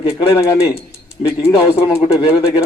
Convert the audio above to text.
ఎక్కడైనా కానీ మీకు ఇంకా అవసరం అనుకుంటే వేరే దగ్గర.